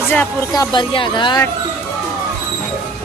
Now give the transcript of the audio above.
मिर्जापुर का बरिया घाट।